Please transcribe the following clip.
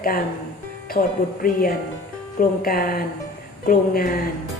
กรรม ถอดบทเรียน โครงการ โครงงาน